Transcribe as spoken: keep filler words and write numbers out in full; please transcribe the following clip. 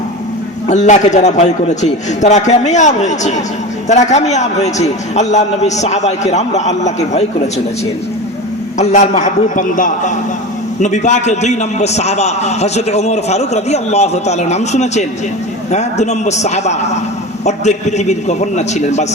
আল্লাহকে যারা ভয় করেছে তারা কামিয়াব হয়েছে, তারা কামিয়াব হয়েছে। আল্লাহ নবী সাহাবায়ে কেরামরা আল্লাহকে ভয় করে চলেছেন। আল্লাহর মাহবুব বান্দা নবী পাকের দুই নম্বর সাহাবা হযরত ওমর ফারুক রাদিয়াল্লাহু তাআলা, নাম শুনেছেন? হ্যাঁ, দুই নম্বর সাহাবা অর্ধেক পৃথিবীর গভর্নর ছিলেন বা।